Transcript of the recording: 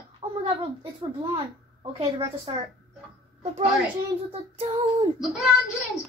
Oh my god, it's LeBron. Okay, they're about to start. LeBron James with the dome. LeBron James.